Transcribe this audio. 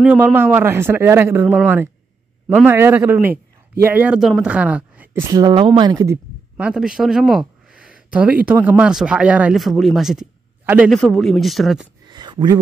Maalmahan waa raaxaysan, ciyaarahan ka dharin maalmahan ciyaaraha ka dharinay. Yaa ciyaari doona mataqaanaa? Isla 2 maalin kadib, maanta bisha 15 moo, 17-ka Maars waxaa ciyaaraya Liverpool iyo Man City, adhe Liverpool iyo Manchester United weliba.